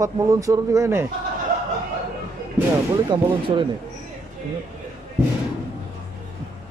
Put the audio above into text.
Tempat meluncur juga ini. Ya, bolehkah meluncur ini?